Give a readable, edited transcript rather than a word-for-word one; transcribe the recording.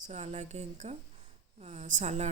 So అలాగే ఇంకా salad.